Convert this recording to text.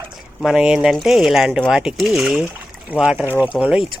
మనం ఏంటంటే ఇలాంటి వాటికి వాటర్ రూపంలో ఇచ్చుకోవాలి.